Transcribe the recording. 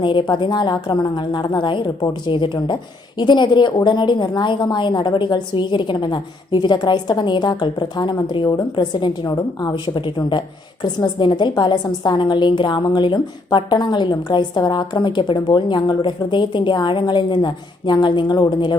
നേരെ 14 ആക്രമണങ്ങൾ നടന്നതായി റിപ്പോർട്ട് ചെയ്തിട്ടുണ്ട്. ഇതിനെതിരെ ഉടനടി നിർണായകമായ നടപടികൾ സ്വീകരിക്കണമെന്ന് വിവിധ ക്രൈസ്തവ നേതാക്കൾ പ്രധാനമന്ത്രിയോടും പ്രസിഡന്റിനോടും ആവശ്യപ്പെട്ടിട്ടുണ്ട്. ക്രിസ്മസ് ദിനത്തിൽ പല സംസ്ഥാനങ്ങളിലെയും ഗ്രാമങ്ങളിലും പട്ടണങ്ങളിലും ക്രൈസ്തവർ ആക്രമിക്കപ്പെടുമ്പോൾ ഞങ്ങളുടെ ഹൃദയത്തിന്റെ ആഴങ്ങളിൽ നിന്ന് ഞങ്ങൾ നിങ്ങളോട്.